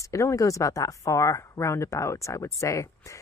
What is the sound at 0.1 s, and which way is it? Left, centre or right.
Speech, left.